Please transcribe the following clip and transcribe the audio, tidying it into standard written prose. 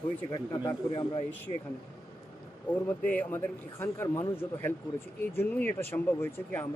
হয়েছে ঘটনা, তারপরে আমরা এসছি এখানে। ওর মধ্যে আমাদের এখানকার মানুষ যত হেল্প করেছে, এই জন্যই এটা সম্ভব হয়েছে কি আমরা।